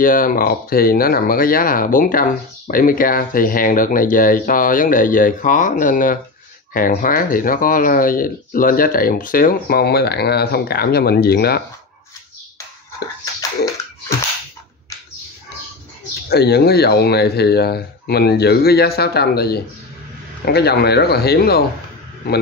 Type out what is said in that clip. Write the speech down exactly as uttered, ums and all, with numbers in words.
một thì nó nằm ở cái giá là bốn trăm bảy mươi k. Thì hàng đợt này về cho vấn đề về khó nên hàng hóa thì nó có lên giá trị một xíu, mong mấy bạn thông cảm cho mình chuyện đó. Thì những cái dầu này thì mình giữ cái giá sáu trăm, tại vì cái dòng này rất là hiếm luôn. Mình